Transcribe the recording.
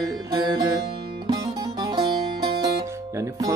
re, re. Yani fa.